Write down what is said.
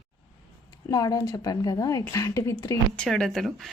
నాడా అని చెప్పాను కదా, ఇట్లాంటివి 3 ఇచ్చాడు అతను.